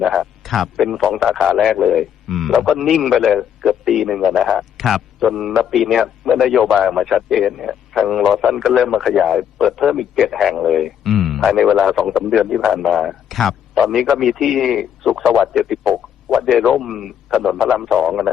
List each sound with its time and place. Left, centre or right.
0.0 s a man's voice: centre